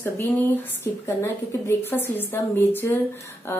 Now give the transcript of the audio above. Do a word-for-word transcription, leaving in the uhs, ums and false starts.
कभी नहीं स्किप करना, क्योंकि breakfast is the major.